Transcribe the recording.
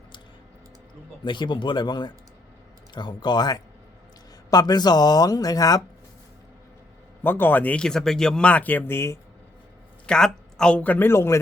ในคลิปผมพูดอะไรบ้างเนี่ย ผมกอให้ ปรับเป็น2นะครับ เมื่อก่อนนี้กินสเปคเยอะมากเกมนี้ การ์ดเอากันไม่ลงเลย